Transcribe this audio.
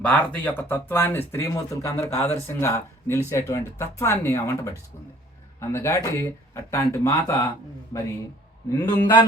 భారతీయ యొక్క తత్వాన్ని స్త్రీమూర్తులకు అందరికి ఆదర్శంగా నిలిచేటువంటి తత్వాన్ని వంట పట్టించుకుంది. అందుకాటి అట్లాంటి మాత మరి నిండుగా.